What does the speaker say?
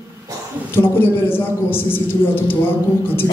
Tunakuja mbele zako sisi tulio watoto wako katika